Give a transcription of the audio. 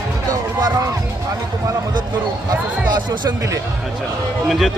तिथं उभा राहून आम्ही तुम्हाला मदत करू असं सुद्धा आश्वासन दिले. अच्छा, म्हणजे.